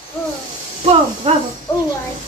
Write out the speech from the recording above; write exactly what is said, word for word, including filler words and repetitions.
Pomme, bravo.